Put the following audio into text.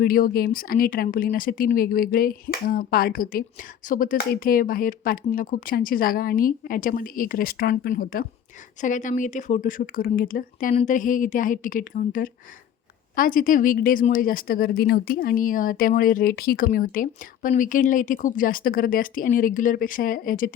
Video games आणि trampoline असे तीन वेगवेगळे पार्ट होते. सोबतच इथे बाहेर पार्किंगला खूप छानशी जागा आणि याच्यामध्ये एक रेस्टॉरंट पण होतं. सगळ्यात आम्ही इथे फोटोशूट करून घेतलं. त्यानंतर हे इथे आहे तिकीट काउंटर. आज इथे वीकडेजमुळे जास्त गर्दी नव्हती आणि त्यामुळे रेटही कमी होते. पण विकेंडला इथे खूप जास्त गर्दी असते आणि रेग्युलरपेक्षा याचे.